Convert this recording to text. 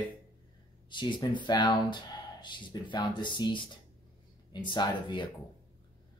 She's been found deceased inside a vehicle.